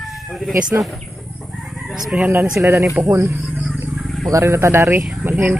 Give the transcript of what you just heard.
Guys no. Sprayhan na sila dani puhon. Magari na ta dari malhin.